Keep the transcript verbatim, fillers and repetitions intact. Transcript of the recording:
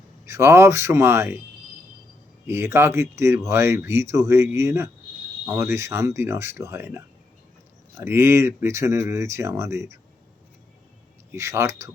সব সময় একাকিত্বের ভয়ে ভীত হয়ে গিয়ে না আমাদের শান্তি নষ্ট হয় না। আর এর পেছনে রয়েছে আমাদের এই স্বার্থ।